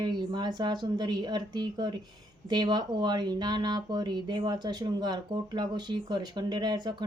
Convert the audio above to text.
म्हाळसा सुंदरी आरती करी देवा ओवाळी नाना परी देवाचा शृंगार कोट लागो शिखर खंडेरायाचा.